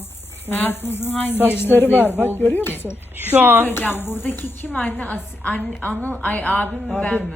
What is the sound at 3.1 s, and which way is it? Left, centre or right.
Speech, right.